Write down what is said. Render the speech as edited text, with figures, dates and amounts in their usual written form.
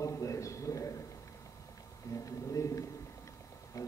Place. Where? You have to believe it.